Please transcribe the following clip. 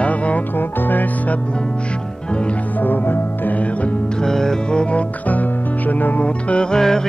Rencontrer sa bouche, il faut me taire, trêve aux mots creux, je ne montrerai.